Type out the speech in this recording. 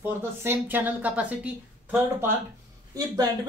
For the same channel capacity. Third part, if bandwidth.